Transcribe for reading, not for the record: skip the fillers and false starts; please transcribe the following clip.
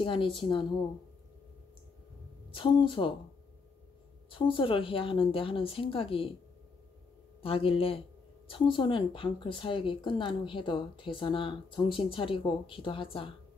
시간이 지난 후 청소를 해야 하는데 하는 생각이 나길래 청소는 방클 사역이 끝난 후 해도 되잖아. 정신 차리고 기도하자.